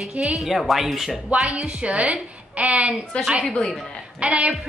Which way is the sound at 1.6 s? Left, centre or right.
Right.